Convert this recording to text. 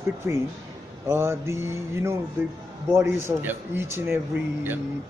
Between the bodies of each and every.